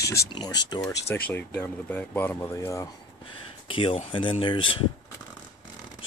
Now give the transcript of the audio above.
Just more storage. It's actually down to the back bottom of the keel. And then there's